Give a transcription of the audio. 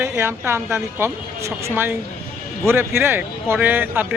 এই আমটা আমদানি কম, সবসময় ঘুরে ফিরে পরে আপডেট।